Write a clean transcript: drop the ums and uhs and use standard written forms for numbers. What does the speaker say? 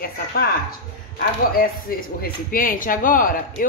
Essa parte, agora, o recipiente, agora eu